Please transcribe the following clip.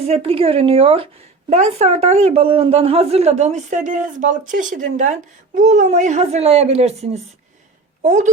Lezzetli görünüyor. Ben sardalya balığından hazırladığım, istediğiniz balık çeşidinden buğulamayı hazırlayabilirsiniz.